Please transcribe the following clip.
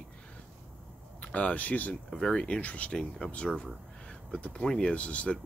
She's a very interesting observer. But the point is that